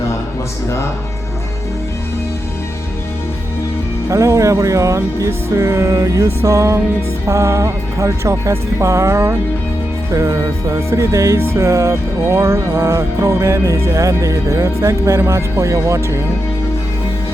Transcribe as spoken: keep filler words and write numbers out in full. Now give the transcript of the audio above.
고맙습니다. Hello everyone, this uh, Yuseong Spa Culture Festival, the, the three days uh, all uh, program is ended. Thank you very much for your watching.